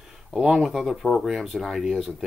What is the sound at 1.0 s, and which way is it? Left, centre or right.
Speech, centre.